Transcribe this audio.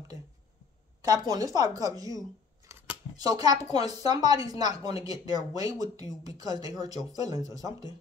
Capricorn, this probably covers you. So Capricorn, somebody's not going to get their way with you because they hurt your feelings or something.